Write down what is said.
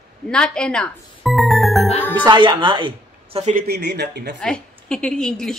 Not enough. Diba? Bisaya nga eh. Sa Filipino yun, not enough eh. Ay, English.